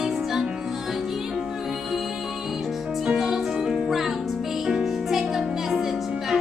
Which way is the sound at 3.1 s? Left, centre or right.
Centre.